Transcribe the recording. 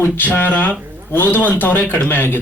ಉಚ್ಚಾರ ಓದುವಂತವರೇ ಕಡಿಮೆ ಆಗಿದೆ.